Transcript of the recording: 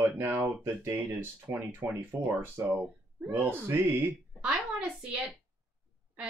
But now the date is 2024, so we'll see. I want to see it.